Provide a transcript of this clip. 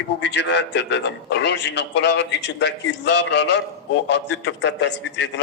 Bu bir cinayettir dedim. Rojin'in kulağın içindeki lavralar o adli tıpta tespit edilen.